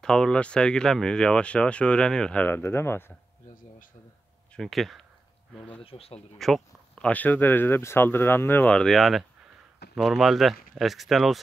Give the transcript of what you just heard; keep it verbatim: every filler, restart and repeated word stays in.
Tavırlar sergilemiyor. Yavaş yavaş öğreniyor herhalde, değil mi Hasan? Biraz yavaşladı. Çünkü normalde çok saldırıyor. Çok aşırı derecede bir saldırganlığı vardı. Yani normalde eskiden olsa.